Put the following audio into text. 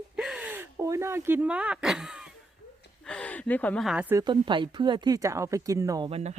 โอ้ยน่ากินมาก นี่ขวัญมาหาซื้อต้นไผ่เพื่อที่จะเอาไปกินหน่อมันนะคะ